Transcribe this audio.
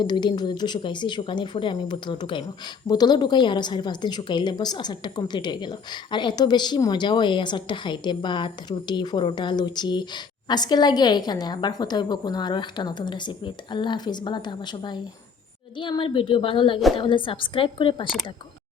2 দিন রোদ্র শুকাইছি, শুকানির পরে আমি বোতলও ঢুকাইমু। বোতলও ঢুকাই আরও 4-5 দিন শুকাইলে বস আচারটা কমপ্লিট হয়ে গেল। আর এত বেশি মজাও এই আচারটা খাইতে, ভাত, রুটি, পরোটা, লুচি। আজকে লাগিয়ে এখানে আবার কথা হইব কোনো আরও একটা নতুন রেসিপি। আল্লাহ হাফিজ, ভালো থাকবা সবাই। যদি আমার ভিডিও ভালো লাগে তাহলে সাবস্ক্রাইব করে পাশে থাকো।